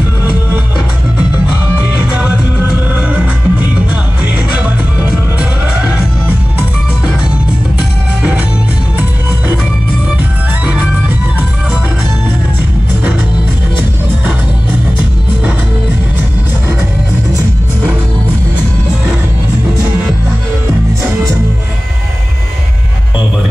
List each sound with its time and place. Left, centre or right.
1.8 s music: centre
8.2 s music: centre
10.6 s music: centre